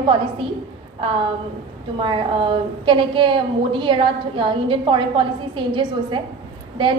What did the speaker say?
Policy, তোমাৰ কেনেকৈ Modi এৰাত Indian foreign policy changes হৈছে। Then.